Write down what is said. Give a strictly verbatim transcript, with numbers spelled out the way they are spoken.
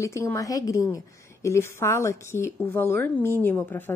Ele tem uma regrinha. Ele fala que o valor mínimo para fazer